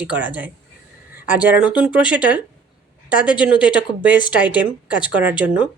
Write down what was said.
করা যায়। আর যারা নতুন ক্রোশেটার তাদের জন্য তো এটা খুব বেস্ট আইটেম কাজ করার জন্য।